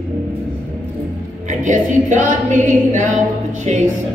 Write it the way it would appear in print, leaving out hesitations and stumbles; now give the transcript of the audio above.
I guess you caught me now, the chase.